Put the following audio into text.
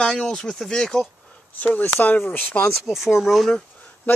Manuals with the vehicle. Certainly a sign of a responsible former owner.